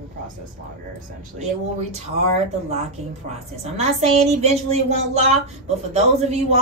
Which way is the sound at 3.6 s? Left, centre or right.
Right.